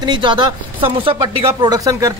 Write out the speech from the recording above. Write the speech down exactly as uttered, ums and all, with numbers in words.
इतनी ज़्यादा समोसा पट्टी का प्रोडक्शन करते।